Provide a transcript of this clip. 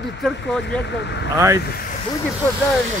Crkva odjednom. Ajde. Budi pozdravljeni.